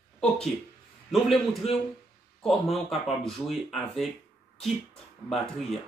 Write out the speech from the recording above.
Ok, nou vle moutre w kòman ou kapab jwe avèk kit batri a.